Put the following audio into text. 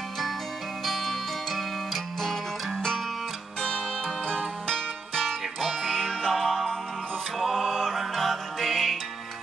It won't be long before another day.